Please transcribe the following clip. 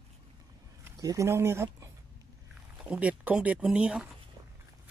โอเคพี่น้องนี่ครับ ของเด็ดของเด็ดวันนี้ครับ